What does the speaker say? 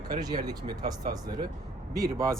Karaciğerdeki metastazları bir bazı.